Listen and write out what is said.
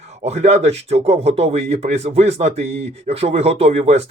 Оглядач цілком готовий її визнати, і якщо ви готові вести.